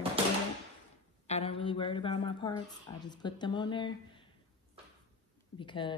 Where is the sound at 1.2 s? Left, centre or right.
Left.